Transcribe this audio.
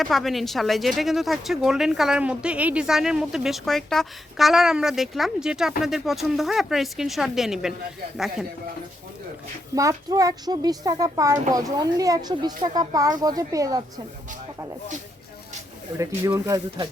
পাবেন ইনশাল্লাহ। যেটা কিন্তু থাকছে গোল্ডেন কালারের মধ্যে। এই ডিজাইনের মধ্যে বেশ কয়েকটা কালার আমরা দেখলাম, যেটা আপনাদের পছন্দ হয় আপনার স্ক্রিনশট দিয়ে নেবেন। দেখেন, মাত্র 120 টাকা পার গজ, অনলি 120 টাকা পার গজে পেয়ে যাচ্ছেন। সকালে। ওটা কি জীবন কাজ থাকবে।